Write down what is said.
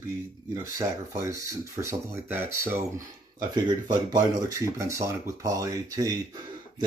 Be, you know, sacrificed for something like that. So I figured if I could buy another cheap Ensoniq with Poly AT, then